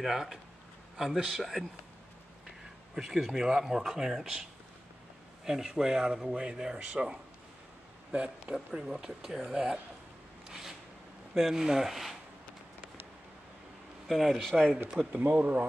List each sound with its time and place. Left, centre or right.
0.0 s speech: centre
1.4 s speech: centre; by 8.5 s right
8.8 s speech: centre
10.5 s a sound: centre
11.3 s speech: centre
14.0 s speech: centre
15.2 s speech: right